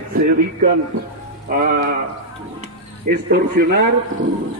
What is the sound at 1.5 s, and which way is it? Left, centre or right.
Speech, right.